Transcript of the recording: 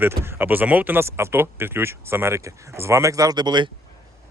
Або замовте нас авто під ключ з Америки. З вами, як завжди, були.